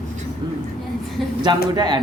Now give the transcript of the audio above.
Jangoi ta.